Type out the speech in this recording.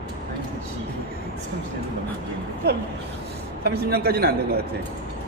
사귄 지 30년도 넘긴. 30년까지는 안 된 것 같아.